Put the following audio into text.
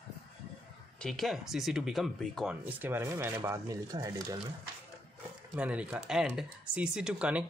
ठीक है, CC to become beacon, इसके बारे में मैंने बाद में लिखा है, डिटेल में मैंने लिखा। And CC to connect.